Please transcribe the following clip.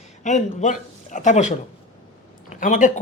And তারপর শোনো, আমাকে।